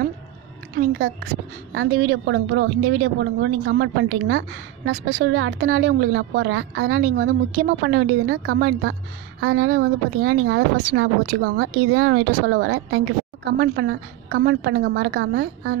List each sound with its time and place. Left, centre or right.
0.9 s a woman's voice: right
7.0 s a woman's voice: right